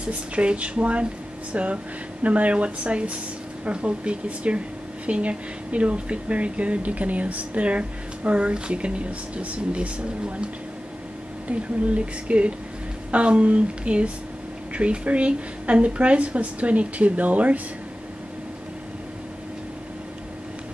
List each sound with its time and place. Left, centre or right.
0.4 s speech: right